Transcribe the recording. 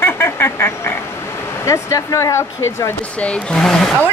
That's definitely how kids are this age. I